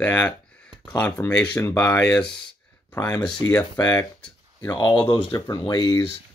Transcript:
That, confirmation bias, primacy effect, you know, all those different ways.